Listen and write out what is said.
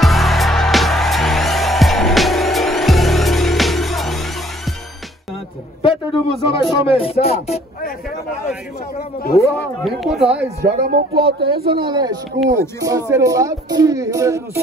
Peter do Busão vai começar. Porra, vem com nós, joga a mão pro alto aí, Zona Leste, com o parceiro lá de Rio Grande do Sul.